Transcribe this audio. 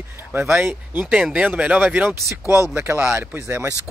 Mas vai entendendo melhor, vai virando psicólogo daquela área. Pois é, mas